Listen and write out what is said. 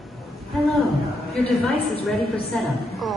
Hello, your device is ready for setup.